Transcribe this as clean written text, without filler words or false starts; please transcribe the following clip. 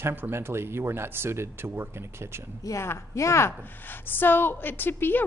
Temperamentally, you were not suited to work in a kitchen. Yeah. So to be a